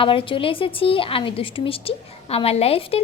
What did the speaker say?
আবারও চলে এসেছি আমি দুষ্টু মিষ্টি আমার লাইফস্টাইল।